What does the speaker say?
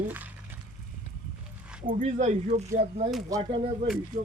कोबीचा हिशोब त्यात नाही, वाटाण्याचा हिशोब.